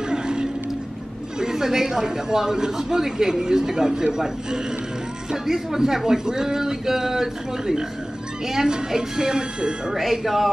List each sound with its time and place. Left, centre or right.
0.1 s a sound: centre
1.4 s speech: centre
10.2 s a man's voice: centre